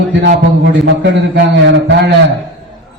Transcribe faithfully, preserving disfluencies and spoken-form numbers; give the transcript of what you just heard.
நாற்பது கோடி மக்கள் இருக்காங்க ஏறத்தாழ.